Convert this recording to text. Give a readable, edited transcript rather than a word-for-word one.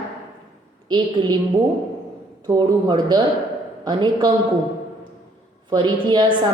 એક લીંબુ, થોડું હળદર અને કંકુ. ફરીથી આ.